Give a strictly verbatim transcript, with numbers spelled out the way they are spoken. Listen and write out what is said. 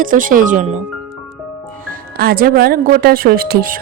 তো সেই জন্য। আজ আবার গোটা ষষ্ঠী।